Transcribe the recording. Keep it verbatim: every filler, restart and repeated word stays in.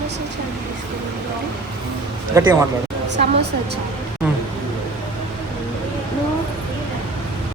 Samosa chat తీసుకున్నాను. గట్టిగా మాట్లాడు. సమోసా చాట్. ఉమ్. నువ్వు?